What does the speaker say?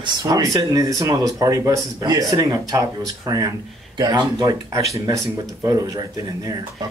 I'm sitting in some of those party buses, but I'm sitting up top. It was crammed. Gotcha. And I'm like actually messing with the photos right then and there.